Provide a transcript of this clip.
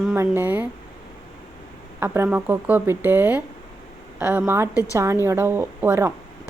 செம்மண், அப்புறமா கொக்கோபிட்டு, மாட்டு சாணியோட உரம்.